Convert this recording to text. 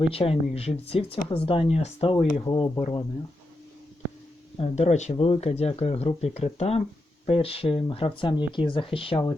Звичайних жильців цього здання стало його обороною. До речі, велика дяка групі Крита, першим гравцям, які захищали.